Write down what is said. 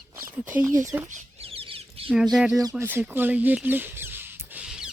તો થઈ ગયું છે. હજાર જો પાછી કોળી ગઈ એટલે.